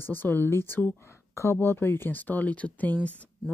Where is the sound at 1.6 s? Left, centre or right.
Left.